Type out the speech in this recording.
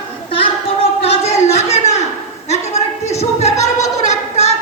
তার কোনো কাজে লাগে না, একেবারে টিস্যু পেপার মতন একটা।